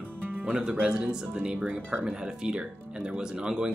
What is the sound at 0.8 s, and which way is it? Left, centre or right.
Speech, centre.